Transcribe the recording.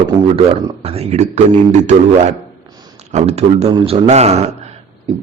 கும்பிட்டு வரணும். அதை இடுக்க நின்று தொழுவார். அப்படி தொழுதோம்னு சொன்னால்.